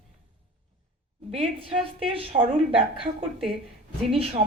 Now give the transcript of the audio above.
বেদশাস্ত্রের সরল ব্যাখ্যা করতে যিনি